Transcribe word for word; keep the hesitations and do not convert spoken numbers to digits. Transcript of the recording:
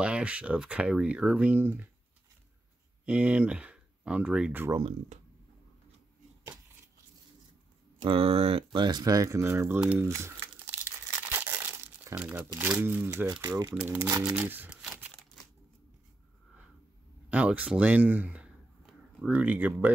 Flash of Kyrie Irving and Andre Drummond. All right, last pack and then our blues. Kind of got the blues after opening these. Alex Len, Rudy Gobert.